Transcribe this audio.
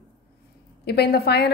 இப்போ இந்த 500.